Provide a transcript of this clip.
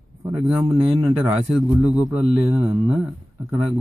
For example నేను అంటే రాసేది గుళ్ళు గోపురాలు లేదని అన్నా అక్కడ.